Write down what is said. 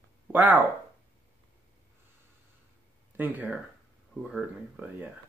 Wow. Didn't care who hurt me, but yeah.